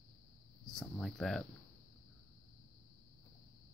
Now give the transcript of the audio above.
Something like that.